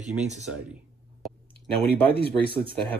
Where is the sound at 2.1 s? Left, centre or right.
Left.